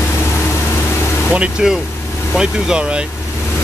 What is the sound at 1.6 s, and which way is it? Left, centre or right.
Speech, centre.